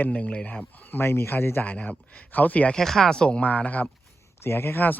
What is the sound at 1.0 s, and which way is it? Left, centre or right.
Speech, left.